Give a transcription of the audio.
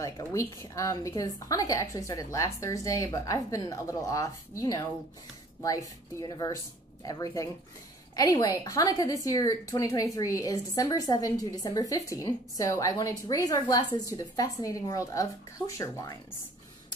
Like a week, because Hanukkah actually started last Thursday, but I've been a little off, you know, life, the universe, everything. Anyway, Hanukkah this year, 2023, is December 7 to December 15, so I wanted to raise our glasses to the fascinating world of kosher wines.